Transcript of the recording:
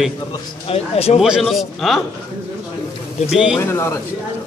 Homogeneous، ها؟ B. وين ال RH؟